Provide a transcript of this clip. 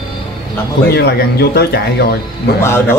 Cũng như là gần vô tới chạy rồi. Đúng rồi, nửa.